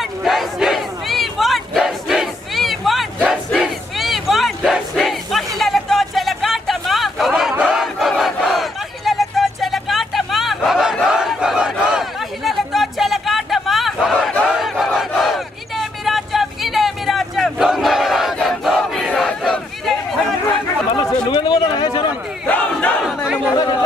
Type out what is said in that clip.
Justice! We want justice! We want justice! We want justice! మహిళలతో చెలగాటమా? మహిళలతో చెలగాటమా? మహిళలతో చెలగాటమా? ఇదేమి రాజ్యం? ఇదేమి రాజ్యం? ఇదేమి రాజ్యం? నువ్వెందుకు పోతావు?